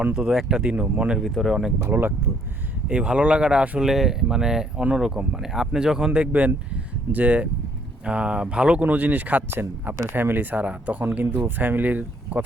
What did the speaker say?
অন্তত একটা দিনও মনের ভিতরে অনেক ভালো লাগতো। এই ভালো লাগাটা আসলে মানে অন্যরকম। মানে আপনি যখন দেখবেন যে ভালো কোনো জিনিস খাচ্ছেন আপনার ফ্যামিলি ছাড়া, তখন কিন্তু ফ্যামিলির কথা।